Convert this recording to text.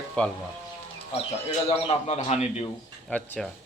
Palmer. আচ্ছা, এটা যেমন আপনার হানি ডিউ। আচ্ছা।